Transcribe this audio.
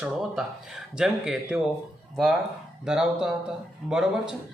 હતા, જેમ કે તેઓ વાળ ધરાવતા હતા, બરોબર છે.